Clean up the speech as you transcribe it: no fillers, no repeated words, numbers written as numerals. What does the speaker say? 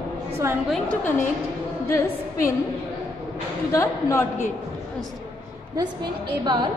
So I am going to connect this pin to the NOT gate. This pin A bar.